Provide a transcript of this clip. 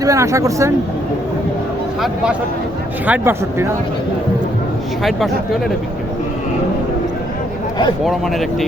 দিবেন আশা করছেন? 60-62। 60-62 না? 60-62 হলে এটা বিক্রি হবে। বড় মানের একটি।